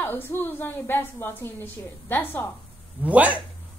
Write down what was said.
Is who was on your basketball team this year. That's all. What?